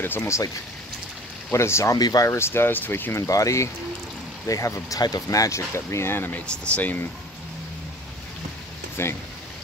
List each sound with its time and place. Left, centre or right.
0.0 s speech: left
1.5 s speech: left
1.9 s speech: left
2.3 s speech: left
3.3 s speech: left
5.7 s speech: left
6.4 s speech: centre
6.8 s speech: left
9.0 s speech: left